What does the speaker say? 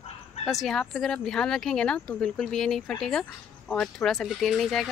बस यहाँ पे अगर आप ध्यान रखेंगे ना तो बिल्कुल भी ये नहीं फटेगा और थोड़ा सा भी तेल नहीं जाएगा।